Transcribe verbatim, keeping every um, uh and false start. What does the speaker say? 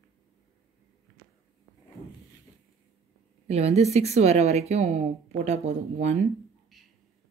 இதில் வந்து சிக்ஸ் வர வரைக்கும் போட்டால் போதும். ஒன்.